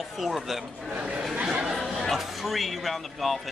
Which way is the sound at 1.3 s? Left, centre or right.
Right.